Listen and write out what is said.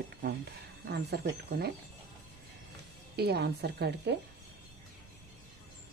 పెట్టుకోండి. ఆన్సర్ పెట్టుకుని ఈ ఆన్సర్ కాడికి.